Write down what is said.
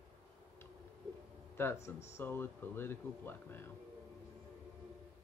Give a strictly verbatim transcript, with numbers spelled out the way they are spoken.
That's some solid political blackmail.